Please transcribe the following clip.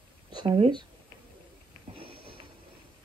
¿Sabes?